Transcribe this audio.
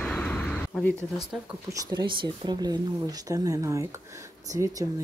Авито доставка, Почта России. Отправляю новые штаны Nike. Цвет темный.